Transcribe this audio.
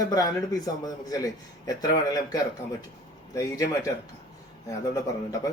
Branded piece ആകുമ്പോൾ നമുക്ക് ചില എത്ര വേണമെങ്കിലും നമുക്ക് ഇറക്കാൻ പറ്റും, ധൈര്യമായിട്ട് ഇറക്കാം. അതുകൊണ്ട് പറഞ്ഞിട്ട്. അപ്പൊ.